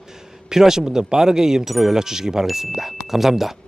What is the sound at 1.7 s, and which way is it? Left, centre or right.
Speech, centre.